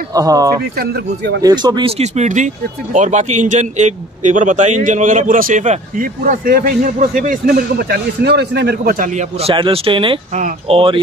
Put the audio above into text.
हाँ, फिर भी इसके अंदर घुस गया। 120 की स्पीड थी। और बाकी इंजन एक बार बताइए, इंजन वगैरह पूरा सेफ है? ये पूरा सेफ है, इंजन पूरा सेफ है। इसने मेरे को बचा लिया, इसने और इसने मेरे को बचा लिया पूरा। सैडल स्टेन है। हाँ। और।